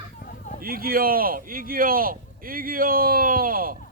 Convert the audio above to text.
이기요, 이기요, 이기요.